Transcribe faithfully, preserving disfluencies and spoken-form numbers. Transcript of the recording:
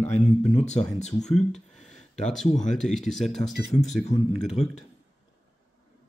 Einen Benutzer hinzufügt. Dazu halte ich die Set-Taste fünf Sekunden gedrückt.